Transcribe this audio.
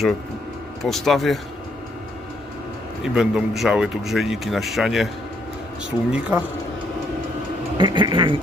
Postawię i będą grzały tu grzejniki na ścianie z tłumnika.